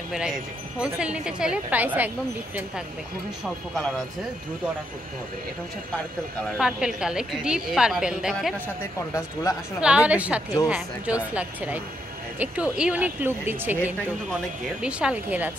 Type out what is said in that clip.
Right. Wholesale নিতে চাইলে price একদম ডিফারেন্ট থাকবে। খুবই স্বল্প কালার আছে, দ্রুত অর্ডার করতে হবে। এটা হচ্ছে purple colour. Purple colour, একটু ডিপ পার্পল দেখেন, সাথে কন্ট্রাস্ট গুলো আসলে ফ্লাওয়ারের সাথে, হ্যাঁ জোস লাগছে, রাইট। একটু ইউনিক লুক দিচ্ছে কিন্তু অনেক ঘের, বিশাল ঘের আছে।